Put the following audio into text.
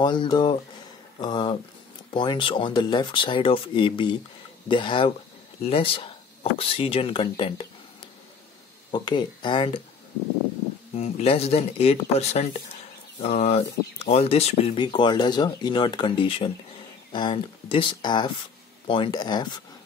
All the points on the left side of AB, they have less oxygen content, okay, and less than 8%, all this will be called as a inert condition. And this F, point F,